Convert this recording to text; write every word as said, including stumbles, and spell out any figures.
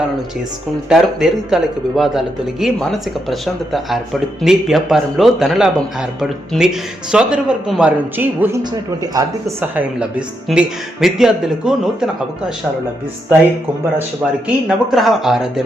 చేసుకుంటారు. దీర్ఘకాలిక వివాదాలు తొలగి మానసిక ప్రశాంతత ఏర్పడుతుంది. వ్యాపారంలో ధనలాభం ఏర్పడుతుంది. సోదరవర్గం వారి నుంచి ఊహించినటువంటి ఆర్థిక సహాయం లభిస్తుంది. విద్యార్థులకు నూతన అవకాశాలు లభిస్తాయి. కుంభరాశి వారికి నవగ్రహ ఆరాధన.